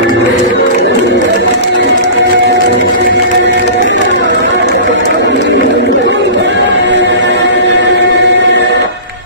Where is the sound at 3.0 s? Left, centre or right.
Right.